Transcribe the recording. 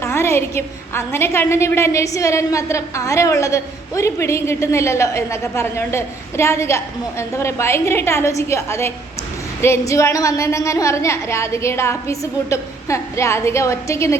ആരായിരിക്കും? അങ്ങനെ കണ്ണൻ ഇവിടെ അന്വേഷിച്ച് വരാൻ മാത്രം ആരാ ഉള്ളത്? ഒരു പിടിയും കിട്ടുന്നില്ലല്ലോ എന്നൊക്കെ പറഞ്ഞുകൊണ്ട് രാധിക എന്താ പറയുക, ഭയങ്കരമായിട്ട് ആലോചിക്കുക. അതെ, രഞ്ജുവാണ് വന്നതെന്നെങ്ങാനും അറിഞ്ഞ രാധികയുടെ ആപ്പീസ് പൂട്ടും. രാധിക ഒറ്റയ്ക്ക്.